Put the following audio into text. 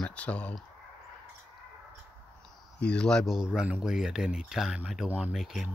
So he's liable to run away at any time. I don't want to make him